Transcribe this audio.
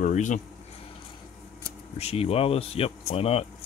Reason. Rasheed Wallace, yep, why not?